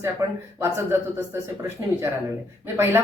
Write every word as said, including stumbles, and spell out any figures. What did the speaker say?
आपण वाचत जातो तस तसे प्रश्न विचारायला लागले. म्हणजे पहिला.